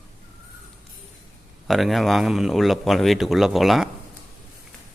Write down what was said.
பாருங்கள், வாங்க முன் உள்ளே போகலாம், வீட்டுக்குள்ளே போகலாம்.